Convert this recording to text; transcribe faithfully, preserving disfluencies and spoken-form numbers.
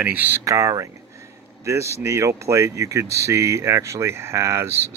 Any scarring. This needle plate, you can see, actually has